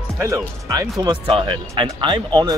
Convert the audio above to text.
Hello, I'm Thomas Zahel and I'm honored